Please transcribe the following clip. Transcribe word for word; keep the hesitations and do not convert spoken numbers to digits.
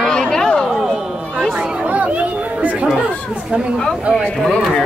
There you go. He's coming. He's coming. Oh, He's coming over here.